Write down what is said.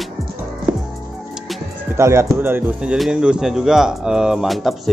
Kita lihat dulu dari dusnya. Jadi ini dusnya juga mantap sih.